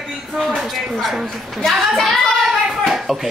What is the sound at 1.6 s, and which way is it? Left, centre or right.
Speech, centre.